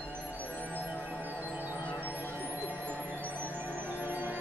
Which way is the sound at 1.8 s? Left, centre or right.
Left.